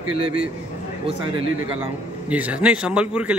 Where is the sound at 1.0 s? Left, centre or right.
Centre.